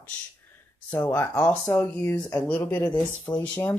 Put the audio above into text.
So I also use a little bit of this flea shampoo.